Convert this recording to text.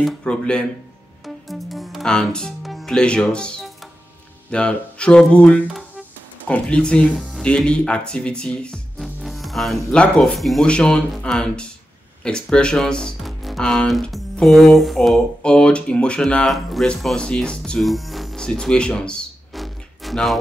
Problem and pleasures, the trouble completing daily activities, and lack of emotion and expressions, and poor or odd emotional responses to situations. Now,